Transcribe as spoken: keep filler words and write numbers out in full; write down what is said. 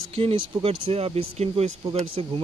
Screen इस प्रकार से आप स्क्रीन को इस प्रकार से घुमा।